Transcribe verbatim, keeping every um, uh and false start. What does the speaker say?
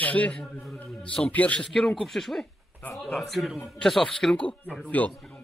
Trzy są pierwsze z kierunku przyszły? Tak, tak, z kierunku. Czesław z kierunku? Jo.